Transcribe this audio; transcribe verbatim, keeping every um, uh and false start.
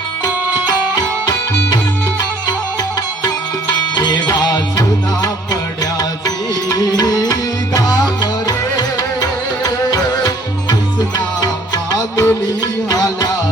એવા જૂના પડ્યા છે ગામ રે, કૃષ્ણા મામેલી હાલ્યા.